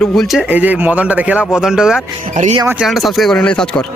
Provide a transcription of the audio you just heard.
খুলছে। এই যে মদনটা দেখে নাও, মদনটা। আর এই আমার চ্যানেলটা সাবস্ক্রাইব করে নিলে সার্চ কর।